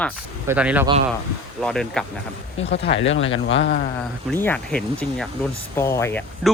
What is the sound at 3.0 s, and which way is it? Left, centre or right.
Speech, left.